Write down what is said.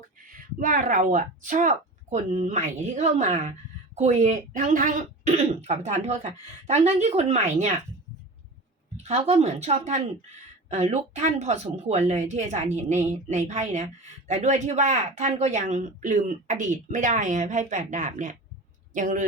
ว่าเราอะชอบคนใหม่ที่เข้ามาคุยทั้งทั้ง ขอประทานโทษค่ะ ทั้งทั้งที่คนใหม่เนี่ย เขาก็เหมือนชอบท่าน ลุกท่านพอสมควรเลยที่อาจารย์เห็นในไพ่นะ แต่ด้วยที่ว่าท่านก็ยังลืมอดีตไม่ได้ไงไพ่แปดดาบเนี่ย ยังลืม